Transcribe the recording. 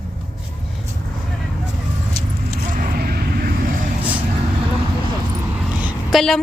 कलम।